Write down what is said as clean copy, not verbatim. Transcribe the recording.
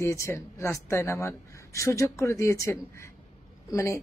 দিয়েছেন, রাস্তায় নামার সুযোগ করে দিয়েছেন। মানে।